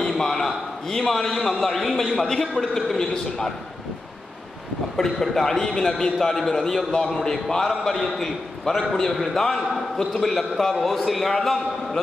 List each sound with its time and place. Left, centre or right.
0.2 s a sound: centre
0.8 s a man's voice: centre
4.9 s a man's voice: centre